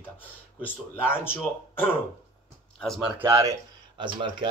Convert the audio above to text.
Questo lancio a smarcare.